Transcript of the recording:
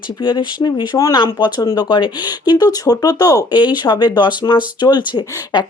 প্রিয়দর্শিনী ভীষণ আম পছন্দ করে, কিন্তু ছোট তো, এই সবে 10 মাস চলছে।